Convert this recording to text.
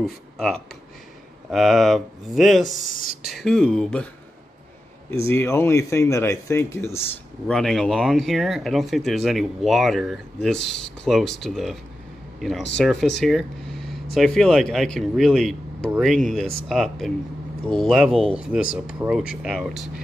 Up. This tube is the only thing that I think is running along here. I don't think there's any water this close to the, surface here. So I feel like I can really bring this up and level this approach out.